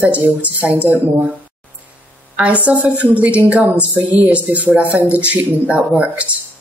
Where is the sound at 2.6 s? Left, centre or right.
Right.